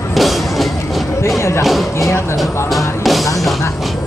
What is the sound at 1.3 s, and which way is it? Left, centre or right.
Music, left.